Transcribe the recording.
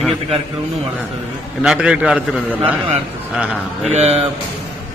ಸಂಗೀತ ಕಾರ್ಯಕ್ರಮವನ್ನು ಮಾಡಿಸ್ತಾ ಇದ್ದೀವಿ. ನಾಟಕ ಇಟ್ಟು ಆಡ್ತೀರ ನೀವೆಲ್ಲ? ನಾಟಕ ಆಡ್ತೀವಿ. ಹಾಂ ಹಾಂ ಈಗ.